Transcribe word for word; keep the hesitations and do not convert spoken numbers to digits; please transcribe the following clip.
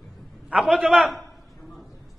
આપો જવાબ.